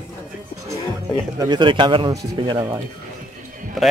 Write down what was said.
La mia telecamera non si spegnerà mai.